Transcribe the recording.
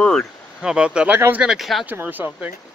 Bird. How about that? Like I was going to catch him or something.